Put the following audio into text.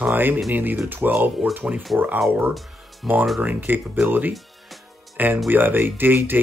Time in either 12 or 24-hour monitoring capability. And we have a day, date,